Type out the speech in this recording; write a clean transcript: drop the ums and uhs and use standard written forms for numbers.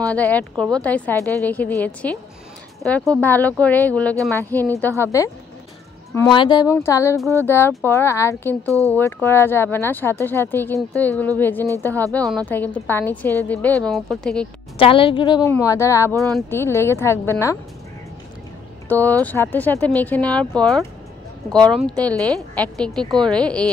ময়দা অ্যাড করব, তাই সাইডে রেখে দিয়েছি। এবার খুব ভালো করে এগুলোকে মাখিয়ে নিতে হবে। ময়দা এবং চালের গুঁড়ো দেওয়ার পর আর কিন্তু ওয়েট করা যাবে না, সাথে সাথেই কিন্তু এগুলো ভেজে নিতে হবে, অন্যথায় কিন্তু পানি ছেড়ে দিবে এবং উপর থেকে চালের গুঁড়ো এবং ময়দার আবরণটি লেগে থাকবে না। তো সাথে সাথে মেখে নেওয়ার পর গরম তেলে একটি একটি করে এই